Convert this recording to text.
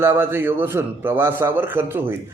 लाभाचे योग असून प्रवासावर खर्च होईल.